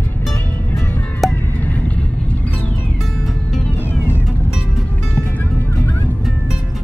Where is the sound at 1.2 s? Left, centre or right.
Centre.